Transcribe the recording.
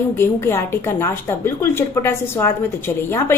गेहूं के आटे का नाश्ता बिल्कुल चटपटा से स्वाद में। तो चलिए यहाँ पर।